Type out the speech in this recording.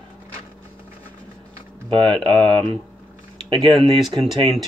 But again, these contain